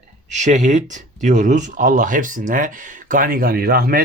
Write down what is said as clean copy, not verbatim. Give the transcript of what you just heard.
şehit diyoruz. Allah hepsine gani gani rahmet.